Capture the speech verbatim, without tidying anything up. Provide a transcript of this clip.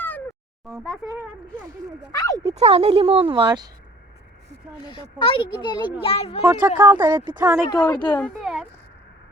Ben sana hemen bir şey alacağım. Bir tane limon var. Bir tane de Hadi gidelim gel. Portakal da evet, bir tane gördüm. Gidelim.